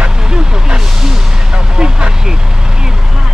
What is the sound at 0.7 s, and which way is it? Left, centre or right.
Speech, centre.